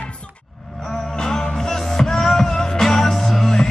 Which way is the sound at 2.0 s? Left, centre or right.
Centre.